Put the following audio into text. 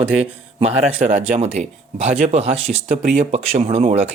मध्ये महाराष्ट्र राज्यामध्ये भाजप हा शिस्तप्रिय पक्ष म्हणून ओळखला.